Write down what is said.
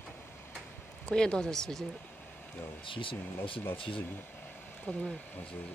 过要多少时间？要70元，60到70元。过多啊？那是。